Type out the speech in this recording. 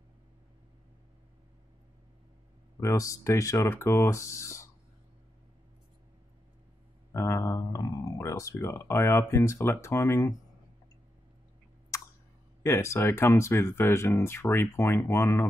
What else? DShot, of course. What else we got? IR pins for lap timing. Yeah, so it comes with version 3.1 of